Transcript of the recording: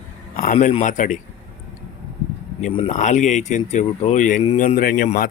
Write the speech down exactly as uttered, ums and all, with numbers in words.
ಆಮೇಲೆ ಮಾತಾಡಿ. ನಿಮ್ಮ ನಾಲ್ಗೆ ಐತಿ ಅಂತೇಳ್ಬಿಟ್ಟು ಹೆಂಗಂದ್ರೆ ಹಂಗೆ ಮಾತು.